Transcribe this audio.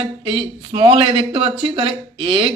এই স্মল এ দেখতে পাচ্ছি, তাহলে এ।